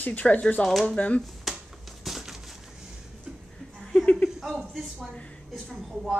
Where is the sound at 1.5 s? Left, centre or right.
Centre.